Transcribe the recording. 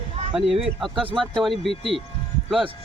અને એવી અકસ્માત થવાની ભીતિ પ્લસ.